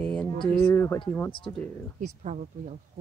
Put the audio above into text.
And do what he wants to do. He's probably a